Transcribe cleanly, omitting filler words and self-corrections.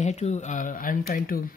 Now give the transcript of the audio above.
I'm trying to